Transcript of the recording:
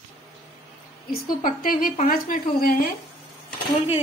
इसको पकते हुए 5 मिनट हो गए हैं। खोल के।